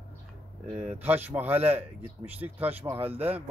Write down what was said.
Taç Mahal'e gitmiştik. Taç Mahal'de.